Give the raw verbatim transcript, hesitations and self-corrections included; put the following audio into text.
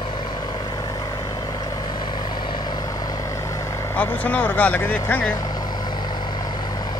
अब उसने और गाल के देखेंगे।